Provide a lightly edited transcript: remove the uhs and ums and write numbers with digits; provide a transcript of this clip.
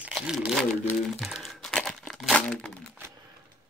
You were, dude. I like it.